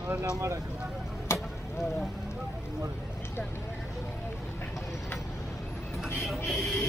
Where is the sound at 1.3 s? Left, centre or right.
Left.